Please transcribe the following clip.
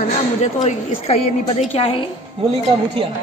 ना, मुझे तो इसका ये नहीं पता क्या है। मूली का मुठिया।